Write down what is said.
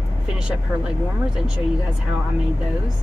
Finish up her leg warmers and show you guys how I made those.